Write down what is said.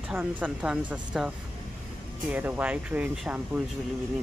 Tons and tons of stuff here. The White Rain shampoo is really, really